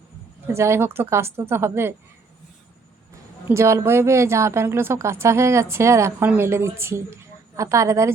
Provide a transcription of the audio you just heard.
যাই হোক, তো কাচতে তো হবে। জল বয়ে বয়ে জামা প্যান্টগুলো সব কাচা হয়ে গেছে, আর এখন মেলে দিচ্ছি। আর তাড়াতাড়ি।